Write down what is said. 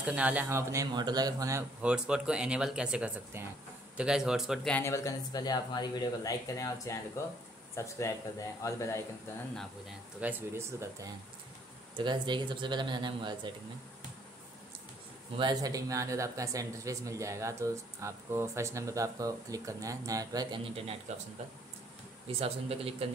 करने वाले हैं हम अपने मोटोरोला के फ़ोन में हॉटस्पॉट को एनेबल कैसे कर सकते हैं। तो गाइस हॉटस्पॉट को एनेबल करने से पहले आप हमारी वीडियो को लाइक करें और चैनल को सब्सक्राइब कर दें और बेल आइकन करना ना भूलें। तो गाइस वीडियो शुरू करते हैं। तो गाइस देखिए, सबसे पहले मैं जाना है मोबाइल सेटिंग में। मोबाइल सेटिंग में आने के बाद आपको ऐसा इंटरफेस मिल जाएगा। तो आपको फर्स्ट नंबर पर आपको क्लिक करना है network and internet के ऑप्शन पर। इस ऑप्शन पर क्लिक करने